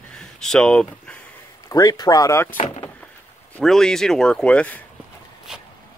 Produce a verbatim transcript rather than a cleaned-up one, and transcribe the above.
So great product, really easy to work with.